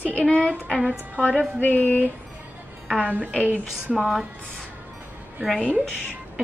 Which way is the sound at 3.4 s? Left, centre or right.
Right.